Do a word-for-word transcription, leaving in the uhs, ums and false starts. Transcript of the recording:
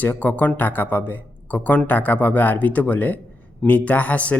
কখন টাকা পাবে। কখন টাকা পাবে আরবিতে বলে মিতা হাসিল।